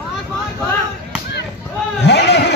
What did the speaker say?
Wonderful.